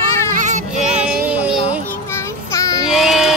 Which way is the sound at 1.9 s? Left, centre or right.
Centre.